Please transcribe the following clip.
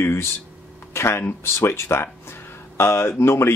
Use can switch that. Normally